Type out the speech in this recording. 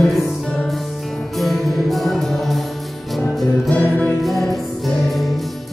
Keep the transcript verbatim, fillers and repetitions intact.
Christmas, I gave you my heart, but the very next day.